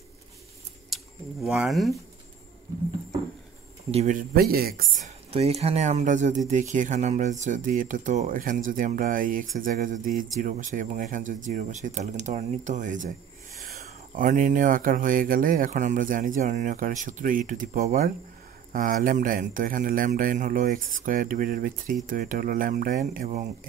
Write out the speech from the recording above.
One divided by x. তো এখানে আমরা যদি দেখি, এখানে আমরা যদি এটা তো এখানে যদি আমরা এই এক্সের জায়গায় যদি জিরো বসাই এবং এখানে যদি জিরো বসাই, তাহলে কিন্তু অনির্ণীত হয়ে যায়। অনির্ণয় আকার হয়ে গেলে এখন আমরা জানি যে অনির্ণয় আকারের সূত্র e to the power lambda n। তো এখানে ল্যামডা এন হলো x square divided by three, তো এটা হলো ল্যামডা এন এবং।